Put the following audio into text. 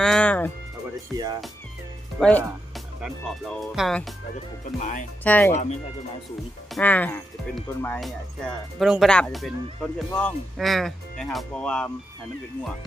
เราก็จะเคลียร์ ไว้ ด้านขอบเรา ค่ะ เราจะปลูกต้นไม้ ใช่ แต่ว่าไม่ใช่ต้นไม้สูง จะเป็นต้นไม้แค่ บำรุงประดับ อาจจะเป็นต้นเทียนทอง นะครับ เพราะว่าให้มันเป็นหัว